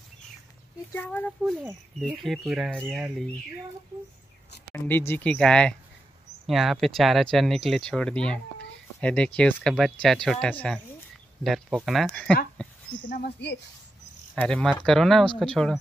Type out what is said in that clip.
ये क्या वाला फूल है? देखिए पूरा हरियाली। ये वाला फूल। पंडित जी की गाय यहाँ पे चारा चरने के लिए छोड़ दिए हैं। ये देखिए उसका बच्चा छोटा सा डरपोकना। कितना मस्त ये। अरे मत करो ना उसको, छोड़ो।